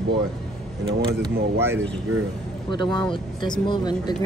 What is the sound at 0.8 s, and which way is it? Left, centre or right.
Speech, centre.